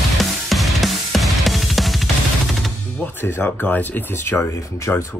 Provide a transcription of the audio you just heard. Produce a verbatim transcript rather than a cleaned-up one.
What is up, guys? It is Joe here from Joe Talks.